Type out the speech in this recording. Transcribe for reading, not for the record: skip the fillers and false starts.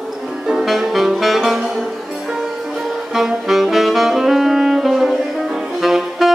(no speech)